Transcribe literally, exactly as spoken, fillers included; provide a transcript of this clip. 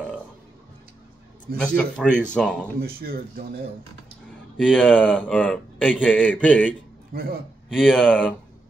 Mister Frison. Monsieur Donnell. He, uh, or A K A Pig. Yeah. He, uh,